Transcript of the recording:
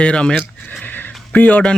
আমের pre order.